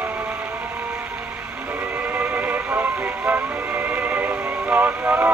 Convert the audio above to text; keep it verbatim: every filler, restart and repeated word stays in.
Me, don't think I mean, close your